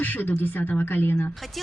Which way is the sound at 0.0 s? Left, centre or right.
Left.